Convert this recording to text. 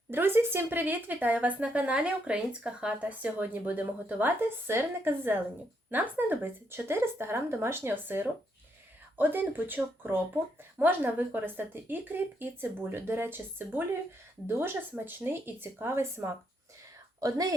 Друзі, всім привіт! Вітаю вас на каналі Українська хата. Сьогодні будемо готувати сирники з зеленню. Нам знадобиться 400 г домашнього сиру, один пучок кропу, можна використати і кріп, і цибулю. До речі, з цибулею дуже смачний і цікавий смак. Одне